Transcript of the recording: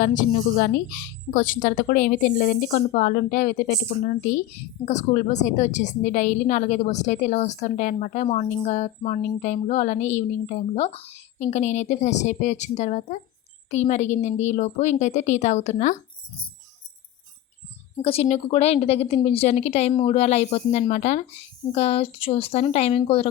కానీ చిన్నుకు కానీ. ఇంకా వచ్చిన తర్వాత కూడా ఏమీ తినలేదండి. కొన్ని పాలు ఉంటే అవి అయితే పెట్టుకున్నాను టీ. ఇంకా స్కూల్ బస్ అయితే వచ్చేసింది. డైలీ 4-5 బస్సులు అయితే ఇలా వస్తుంటాయి అనమాట, మార్నింగ్ టైంలో అలానే ఈవినింగ్ టైంలో. ఇంకా నేనైతే ఫ్రెష్ అయిపోయి వచ్చిన తర్వాత టీ మరిగిందండి. ఈ లోపు ఇంకైతే టీ తాగుతున్నా. ఇంకా చిన్నుకు కూడా ఇంటి దగ్గర తినిపించడానికి టైం 3 అలా అయిపోతుంది అనమాట. ఇంకా చూస్తాను టైమింగ్ కుదర.